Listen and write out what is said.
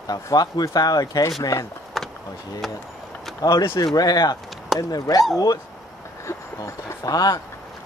The fuck, we found a caveman. Oh shit. Oh, this is rare in the redwoods. Oh, the fuck.